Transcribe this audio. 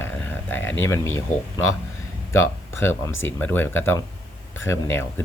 นะฮะแต่อันนี้มันมี 6 เนาะ ก็เพิ่มออมสินมาด้วยก็ต้องเพิ่มแนวขึ้น